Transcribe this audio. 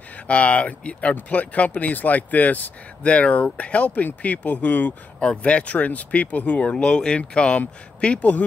Companies like this that are helping people who are veterans, people who are low income, people